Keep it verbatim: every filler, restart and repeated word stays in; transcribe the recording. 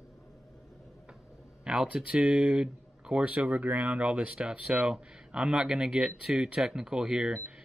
Altitude, course over ground, all this stuff. So I'm not gonna get too technical here.